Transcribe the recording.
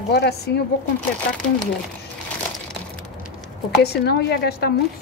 Agora sim eu vou completar com os outros. Porque senão eu ia gastar muito.